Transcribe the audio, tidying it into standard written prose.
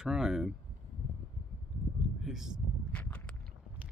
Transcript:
Trying. He's.